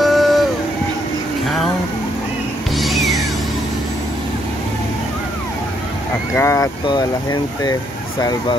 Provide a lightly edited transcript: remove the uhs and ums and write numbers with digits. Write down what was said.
Acá toda la gente salvadoreña.